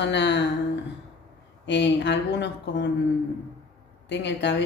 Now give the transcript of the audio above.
Algunos tenga el cabello.